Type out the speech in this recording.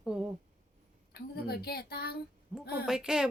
โอ้ มันก็ต้องไปแก้ต่าง มันต้องไปแก้